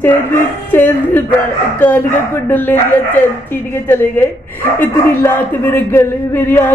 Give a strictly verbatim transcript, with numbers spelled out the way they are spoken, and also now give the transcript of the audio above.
चैन चैन कान का कुंडल ले लिया, चैन छीन के चले गए। इतनी लात मेरे गले, मेरी।